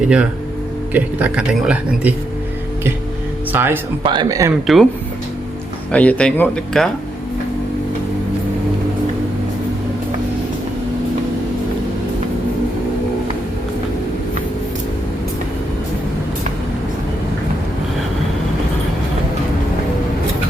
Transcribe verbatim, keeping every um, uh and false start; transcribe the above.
Je. Okey, kita akan tengoklah nanti. Okey, saiz empat milimeter tu saya tengok dekat.